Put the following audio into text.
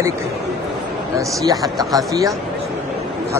السياحة الثقافية.